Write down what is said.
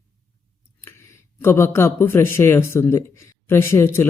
ఇంకో పక్క అప్పు ఫ్రెష్ అయ్యి వస్తుంది. ఫ్రెష్ అయ్యి వచ్చే.